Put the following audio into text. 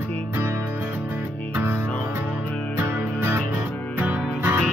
Peace on earth and mercy.